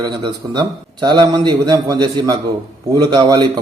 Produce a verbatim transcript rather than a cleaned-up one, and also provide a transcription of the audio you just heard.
వివరంగా తెలుసుకుందాం. చాలా మంది ఉదయం ఫోన్ చేసి మాకు పువ్వులు కావాలి.